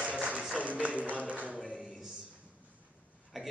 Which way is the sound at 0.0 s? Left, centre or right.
Right.